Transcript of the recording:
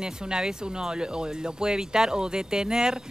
Una vez uno lo puede evitar o detener.